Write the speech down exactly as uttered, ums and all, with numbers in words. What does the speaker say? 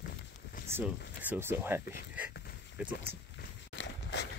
So, so, so happy. It's awesome.